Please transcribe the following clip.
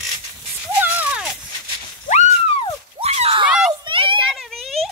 Squash! Woo! Wow! Next is gonna be.